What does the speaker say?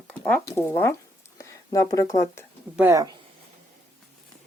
Акула, наприклад, Б.